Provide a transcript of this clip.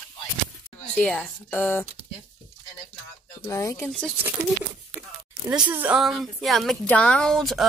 So yeah, like and subscribe. This is, yeah, McDonald's.